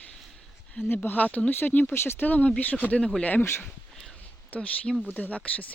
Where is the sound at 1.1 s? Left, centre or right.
Left.